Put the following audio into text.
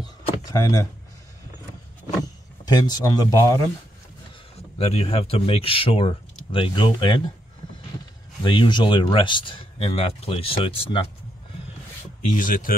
Kind of pins on the bottom that you have to make sure they go in. They usually rest in that place, so it's not easy to.